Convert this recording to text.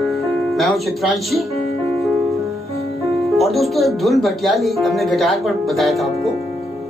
मैं हूं चित्रांशी। और दोस्तों एक धुन भटियाली हमने गिटार पर बताया था आपको।